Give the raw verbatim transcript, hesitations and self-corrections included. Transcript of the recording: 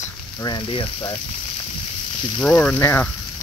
around here, so she's roaring now.